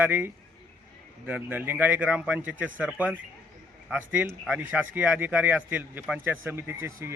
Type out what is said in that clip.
लिंगाळी ग्रामपंचायतचे सरपंच असतील आणि शासकीय अधिकारी असतील, जे पंचायत समितीचे.